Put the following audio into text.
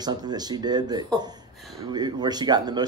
Something that she did that where she got in the most